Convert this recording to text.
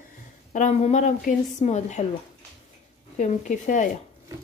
راهم هما راهم كينسموا هاد الحلوة، فيهم كفاية.